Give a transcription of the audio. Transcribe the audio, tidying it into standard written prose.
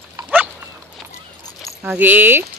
Huggy.